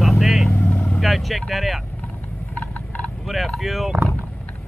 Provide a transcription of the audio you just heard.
Up there. We'll go check that out. We've got our fuel.